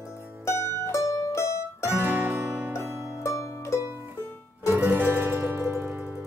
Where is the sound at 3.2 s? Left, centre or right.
Left.